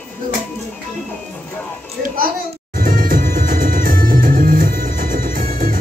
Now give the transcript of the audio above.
(no speech)